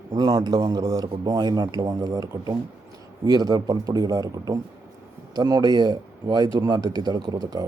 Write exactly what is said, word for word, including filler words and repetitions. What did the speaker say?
உள்நாட்டில் வாங்குறதா இருக்கட்டும், அயல்நாட்டில் வாங்குறதா இருக்கட்டும், உயர்தர பல்பொடிகளாக இருக்கட்டும், தன்னுடைய வாய் துர்நாற்றத்தை தடுக்கிறதுக்காக.